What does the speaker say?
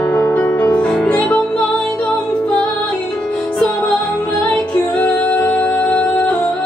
Never mind, don't find someone like you.